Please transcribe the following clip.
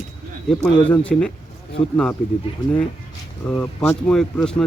એ પણ એજન્સીને સૂચના આપી દીધી. અને પાંચમો એક પ્રશ્ન.